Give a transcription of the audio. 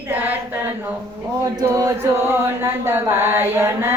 દાતનો. ઓ જો જો નંદવાયના.